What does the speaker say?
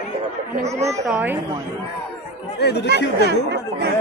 অনেকগুলো টয়। এই দুটো কিউট দেখো।